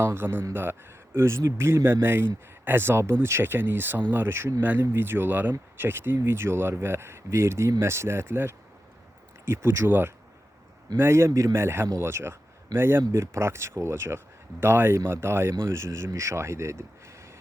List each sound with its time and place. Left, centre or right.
0.0 s speech: right